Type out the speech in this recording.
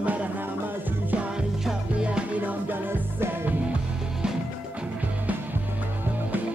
Matter how much you try and cut me out, you know I'm gonna say.